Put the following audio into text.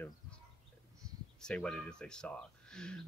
of say what it is they saw.